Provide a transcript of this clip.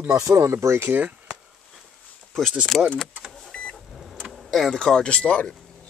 Put my foot on the brake here, push this button, and the car just started.